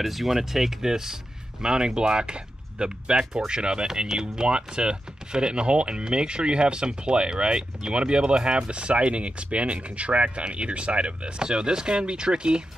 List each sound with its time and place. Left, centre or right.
0.0 s speech: centre; by 12.6 s right